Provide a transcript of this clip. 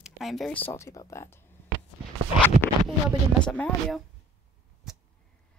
I am very salty about that. I hope I didn't mess up my audio.